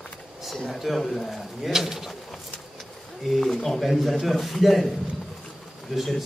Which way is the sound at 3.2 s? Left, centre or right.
Centre.